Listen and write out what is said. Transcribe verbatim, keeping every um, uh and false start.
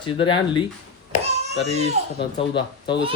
जरी आणली तरी चौदा चौदाशे.